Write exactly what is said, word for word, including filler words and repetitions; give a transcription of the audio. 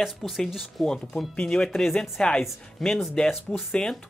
dez por cento de desconto. O pneu é trezentos reais, menos dez por cento.